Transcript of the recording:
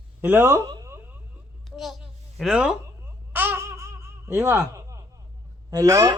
Hello? Hello? Iwa? Hello?